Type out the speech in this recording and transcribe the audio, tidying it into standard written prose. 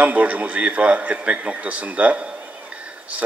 Borcumuzu ifa etmek noktasında.